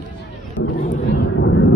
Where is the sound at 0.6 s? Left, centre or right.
Left.